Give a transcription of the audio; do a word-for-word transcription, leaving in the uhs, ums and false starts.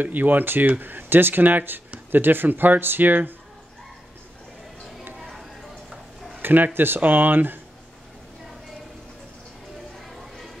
You want to disconnect the different parts here. Connect this on.